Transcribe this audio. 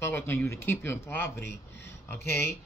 Spell work on you to keep you in poverty, okay?